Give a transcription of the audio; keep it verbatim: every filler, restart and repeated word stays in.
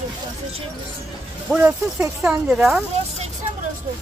Seçebilirsin. Burası seksen lira. Burası seksen, burası doksan.